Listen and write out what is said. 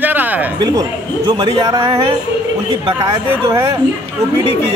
जा रहा है। बिल्कुल, जो मरीज आ रहे हैं उनकी बाकायदे जो है OPD की।